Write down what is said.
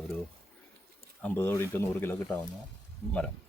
ഒരു 50 to 100 kilo കിട്ടാവുന്ന മരം.